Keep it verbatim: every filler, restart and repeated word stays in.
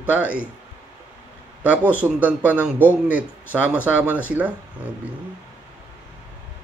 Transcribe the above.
Tae. Tapos sundan pa ng Bongnet, sama-sama na sila. Sabi niya.